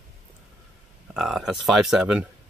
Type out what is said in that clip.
That's 5.7.